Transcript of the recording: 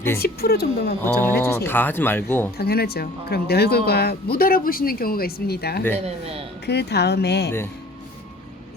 한 10% 정도만 보정을 해주세요. 다 하지 말고. 당연하죠. 그럼 내 얼굴과 못 알아보시는 경우가 있습니다. 네. 네네네. 그 다음에 네.